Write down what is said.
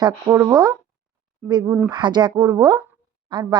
শাক করব, বেগুন ভাজা করব আর।